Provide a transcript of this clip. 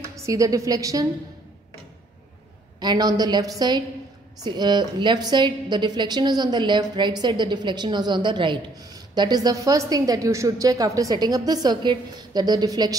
See the deflection, and on the left side, see, left side the deflection is on the left, right side the deflection is on the right. That is the first thing that you should check after setting up the circuit, that the deflection.